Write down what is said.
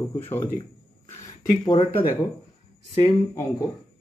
খুব সহজেই। ঠিক পরেরটা দেখো, সেম অঙ্ক।